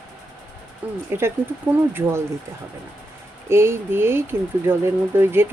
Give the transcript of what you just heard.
এটা কিন্তু কোনো জল দিতে হবে না, এই দিয়েই কিন্তু জলের মধ্যে ওই যেটুকু।